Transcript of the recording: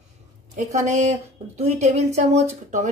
এখানে 2 টেবিল চামচ।